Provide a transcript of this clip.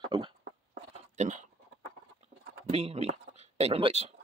O N B B A. Ways.